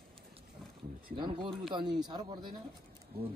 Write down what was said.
झन् गोरु त अनि साह्रो पर्दैन।